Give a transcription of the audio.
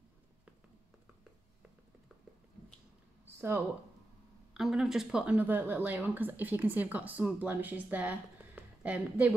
So I'm going to just put another little layer on because if you can see I've got some blemishes there. They